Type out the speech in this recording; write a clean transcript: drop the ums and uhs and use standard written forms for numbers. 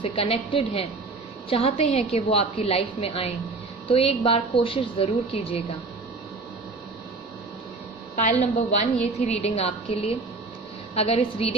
से कनेक्टेड हैं, चाहते हैं कि वो आपकी लाइफ में आएँ, तो एक बार कोशिश ज़रूर कीजिएगा। पाइल नंबर 1, ये थी रीडिंग आपके लिए। अगर इस रीडिंग